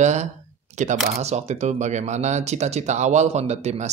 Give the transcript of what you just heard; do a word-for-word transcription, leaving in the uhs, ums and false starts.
Kita bahas waktu itu bagaimana cita-cita awal Honda Team.